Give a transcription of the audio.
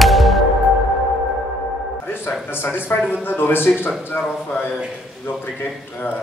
Are you satisfied with the domestic structure of your cricket?